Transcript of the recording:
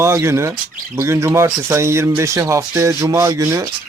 Günü, bugün cumartesi ayın 25'i, haftaya cuma günü.